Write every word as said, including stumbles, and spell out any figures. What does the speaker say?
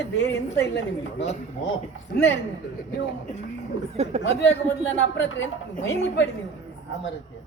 ಬೇರೆ ಎಂತ ಇಲ್ಲ ನಿಮಗೆ. ಸುಮ್ಮನೆ ನೀವು ಮದುವೆ ಆಗೋ ಮೊದಲು ನನ್ನ ಅಪ್ಪನ ಹತ್ರ ಎಂತ ಮೈ ಮುಟ್ಬೇಡಿ ನೀವು. ಆ ಮರಕ್ಕೆ.